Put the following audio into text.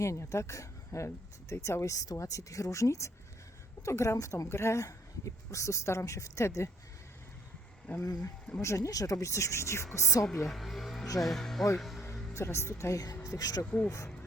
Tak, tej całej sytuacji, tych różnic, no to gram w tą grę i po prostu staram się wtedy, może nie, że robić coś przeciwko sobie, że oj, teraz tutaj tych szczegółów.